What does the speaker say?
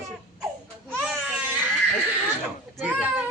নাও, দিয়ে দাও।